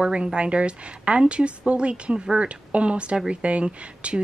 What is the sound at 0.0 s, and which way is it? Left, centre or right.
Speech, right.